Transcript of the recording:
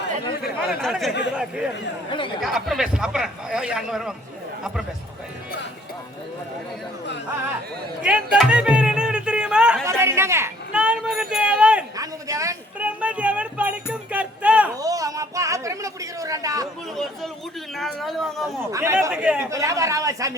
அப்புறம் பேசலாம், அப்புறம் ஐயா, அங்க வருவாங்க, அப்புறம் பேசலாம். என் தந்தை பேர் என்ன தெரியுமா? அப்பா பேர் என்னங்க? நான்முக தேவன். நான்முக தேவன். பிரம்மதேவன் பழிக்கும் கர்த்தா. ஓ, அவங்க அப்பா பிரம்மனை பிடிக்கிறவராண்டா. உங்களுக்கு ஒரு சொல் வீட்டுக்கு 4 நாள் வாங்காம. என்னத்துக்கு? இப்ப வியாபாரம் ஆவா சாமி.